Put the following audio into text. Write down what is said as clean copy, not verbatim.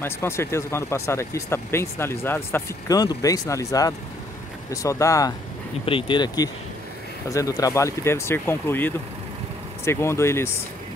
Mas com certeza quando passar aqui está bem sinalizado, está ficando bem sinalizado. O pessoal da empreiteira aqui fazendo o trabalho que deve ser concluído, segundo eles.